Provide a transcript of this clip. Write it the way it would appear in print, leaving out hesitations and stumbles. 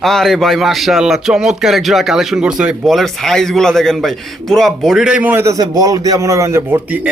আরে ভাই মাশাআল্লাহ, চমৎকার এক জোড়া কালেকশন করছে ভাই। বলের সাইজগুলো দেখেন ভাই, পুরো বডিটাই মনে হইতেছে বল দিয়ে মনে করেন যে ভর্তি।